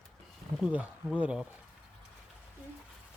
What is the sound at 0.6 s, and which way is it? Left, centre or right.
Speech, centre.